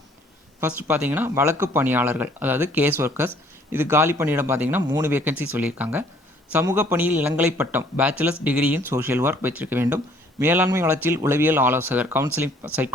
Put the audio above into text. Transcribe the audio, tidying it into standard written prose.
First பார்த்தீங்கன்னா வழக்கு பணியாளர்கள், அதாவது கேஸ் ஒர்க்கர்ஸ். இது காலி பணியிடம் பார்த்தீங்கன்னா 3 வேகன்சி சொல்லியிருக்காங்க. சமூக பணியில் இளங்கலை பட்டம், bachelors degree in social work வச்சிருக்க வேண்டும். மேலாண்மை வளர்ச்சியில் உளவியல் ஆலோசகர், கவுன்சிலிங்.